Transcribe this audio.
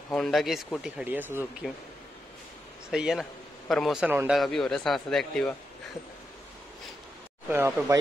Honda की scooty खड़ी है सुजुकी में, सही है ना। प्रमोशन होंडा का भी हो रहा है साथ साथ एक्टिवा। तो यहाँ पे।